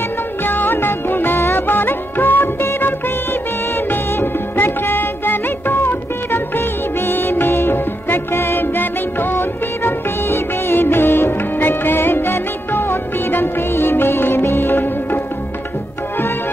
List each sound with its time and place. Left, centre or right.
0.5 s music: left
3.9 s music: left